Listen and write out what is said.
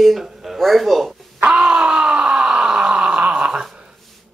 Rifle. Ah!